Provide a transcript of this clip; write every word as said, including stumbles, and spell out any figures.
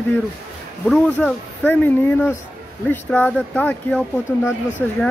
Pediram blusa femininas listrada, tá aqui a oportunidade de vocês ganharem.